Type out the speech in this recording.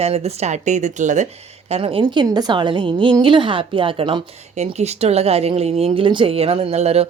ഞാനിത് സ്റ്റാർട്ട് ചെയ്തിട്ടുള്ളത്. കാരണം എനിക്ക് എന്റെ സോളിനെ ഇനിയെങ്കിലും ഹാപ്പി ആക്കണം, എനിക്കിഷ്ടമുള്ള കാര്യങ്ങൾ ഇനിയെങ്കിലും ചെയ്യണം എന്നുള്ളൊരു.